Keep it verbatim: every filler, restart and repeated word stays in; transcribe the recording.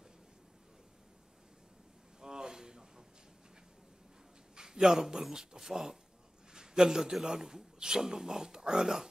या रब्बल मुस्तफ़ा जल्ल जलालुहु सल्लल्लाहु तआला।